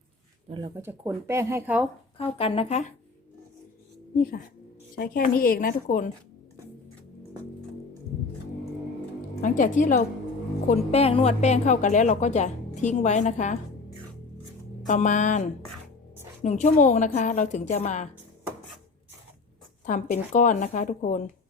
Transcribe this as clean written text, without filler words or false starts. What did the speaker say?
แล้วเราก็จะคนแป้งให้เขาเข้ากันนะคะ นี่ค่ะ ใช้แค่นี้เองนะทุกคน หลังจากที่เราคนแป้งนวดแป้งเข้ากันแล้วเราก็จะทิ้งไว้นะคะ ประมาณ1 ชั่วโมงนะคะ เราถึงจะมาทำเป็นก้อนนะคะทุกคน